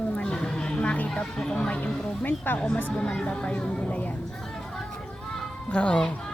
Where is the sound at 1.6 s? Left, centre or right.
Left.